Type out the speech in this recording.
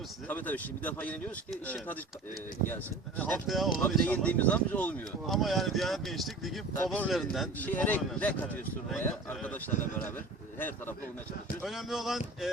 Size. Tabii şimdi bir defa yeniliyoruz ki işin tadı gelsin. Haftaya olur inşallah. Habire yendiğimiz zaman biz olmuyor. Ama yani Diyanet Gençlik Ligi favorilerinden. Şey, renk katıyoruz turnuvaya. Renk katıyor, evet. Arkadaşlarla beraber her tarafta olmaya çalışıyoruz. Önemli olan.